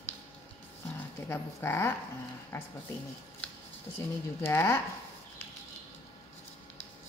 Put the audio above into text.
Nah, kita buka, nah, seperti ini. Terus ini juga.